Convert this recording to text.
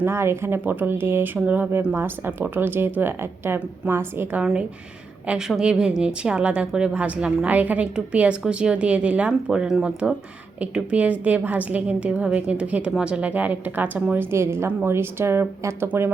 না। আর এখানে পটল দিয়ে সুন্দরভাবে মাছ আর পটল যেহেতু একটা মাছ, এ কারণেই একসঙ্গেই ভেজে নিচ্ছি, আলাদা করে ভাজলাম না। আর এখানে একটু পেঁয়াজ কুচিও দিয়ে দিলাম পরিমাণ মতো। একটু পেঁয়াজ দিয়ে ভাজলে কিন্তু এভাবে কিন্তু খেতে মজা লাগে। আর একটা কাঁচা মরিচ দিয়ে দিলাম। মরিচটার এত পরিমাণ।